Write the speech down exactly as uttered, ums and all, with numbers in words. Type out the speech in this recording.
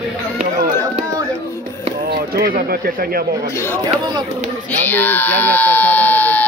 Oh, thokoza makhehla, ngiyabonga mina. Ngiyabonga kakhulu. Nami ngiyangaqashabala.